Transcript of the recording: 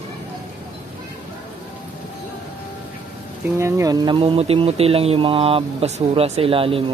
Tingnan nyo, namumuti-muti lang yung mga basura sa ilalim.